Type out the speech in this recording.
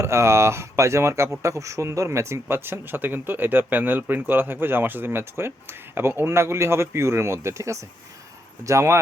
পায়জামার কাপড়টা খুব সুন্দর ম্যাচিং পাচ্ছেন, সাথে কিন্তু এটা প্যানেল প্রিন্ট করা থাকবে জামার সাথে ম্যাচ করে, এবং ওড়নাগুলি হবে পিওরের মধ্যে, ঠিক আছে। জামা।